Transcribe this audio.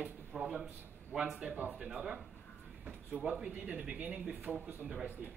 The problems one step after another. So what we did in the beginning, we focused on the REST